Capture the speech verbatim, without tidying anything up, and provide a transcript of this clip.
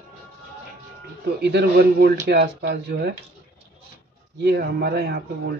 तो इधर one volt के आसपास जो है ये हमारा यहाँ पे वोल्ट।